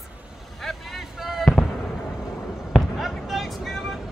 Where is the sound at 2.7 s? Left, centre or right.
Centre.